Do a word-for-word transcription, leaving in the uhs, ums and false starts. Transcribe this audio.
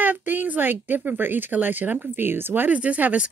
Have things like different for each collection? I'm confused. Why does this have a